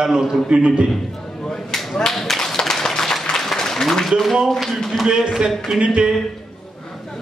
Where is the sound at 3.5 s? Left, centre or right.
Centre.